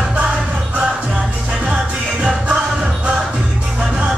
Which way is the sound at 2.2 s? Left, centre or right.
Right.